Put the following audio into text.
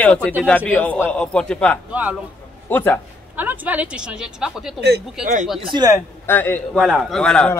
On se déshabille, on ne porte pas. Donc, allons. Où ça? Alors tu vas aller te changer, tu vas porter ton boubou que tu portes là. Ici là. Voilà, voilà.